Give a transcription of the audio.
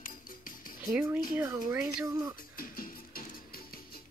Here we go, Razor Ramon.